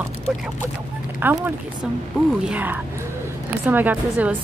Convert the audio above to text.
I want to get some. Ooh, yeah. Last time I got this, it was